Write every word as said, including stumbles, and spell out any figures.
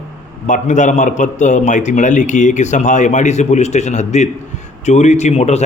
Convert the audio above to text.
बातमीदारामार्फत अ, माहिती मिळाली की एक इसम हा M I D C police station हद्दीत चोरीची मोटरसायकल.